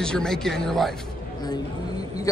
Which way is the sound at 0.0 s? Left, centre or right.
Centre.